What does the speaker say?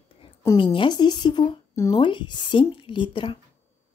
У меня здесь его 0,7 литра.